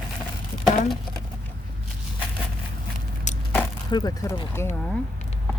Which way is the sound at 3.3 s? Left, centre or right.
Left.